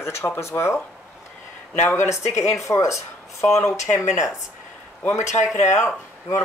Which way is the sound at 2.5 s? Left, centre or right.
Left.